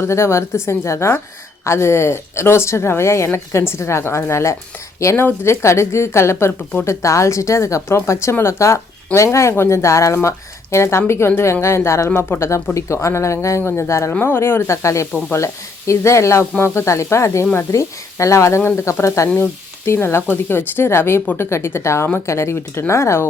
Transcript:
ஒரு தடவை வறுத்து செஞ்சால் தான் அது ரோஸ்டட் ரவையாக எனக்கு கன்சிடர் ஆகும். அதனால் எண்ணெய் ஊற்றிட்டு கடுகு கடலப்பருப்பு போட்டு தாளிச்சிட்டு அதுக்கப்புறம் பச்சை மிளகா, வெங்காயம் கொஞ்சம் தாராளமாக, ஏன்னா தம்பிக்கு வந்து வெங்காயம் தாராளமாக போட்டால் தான் பிடிக்கும். அதனால் வெங்காயம் கொஞ்சம் தாராளமாக, ஒரே ஒரு தக்காளி எப்பவும் போல். இதுதான் எல்லா உப்புமாவுக்கும் தாளிப்பேன். அதே மாதிரி நல்லா வதங்கினதுக்கப்புறம் தண்ணி ஊற்றி நல்லா கொதிக்க வச்சுட்டு ரவையை போட்டு கட்டி தட்டாமல் கிளறி விட்டுட்டோன்னா ரவை.